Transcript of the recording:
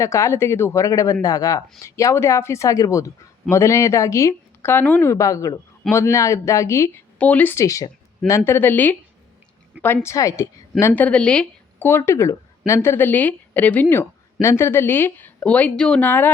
ಕಾಲು ತೆಗೆದು ಹೊರಗಡೆ ಬಂದಾಗ ಯಾವುದೇ ಆಫೀಸ್ ಆಗಿರ್ಬೋದು, ಮೊದಲನೆಯದಾಗಿ ಕಾನೂನು ವಿಭಾಗಗಳು, ಮೊದಲನೇದಾಗಿ ಪೊಲೀಸ್ ಸ್ಟೇಷನ್, ನಂತರದಲ್ಲಿ ಪಂಚಾಯಿತಿ, ನಂತರದಲ್ಲಿ ಕೋರ್ಟುಗಳು, ನಂತರದಲ್ಲಿ ರೆವಿನ್ಯೂ, ನಂತರದಲ್ಲಿ ವೈದ್ಯೋ.